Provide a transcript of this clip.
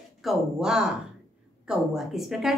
कौवा। कौवा किस प्रकार?